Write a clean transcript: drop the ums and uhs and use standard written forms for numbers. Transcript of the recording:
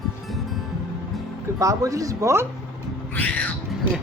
তুই পা বলছিলিস বল।